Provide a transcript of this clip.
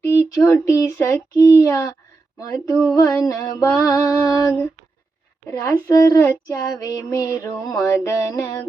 छोटी सखिया मधुवन बाग, रास रचावे मेरो मदन.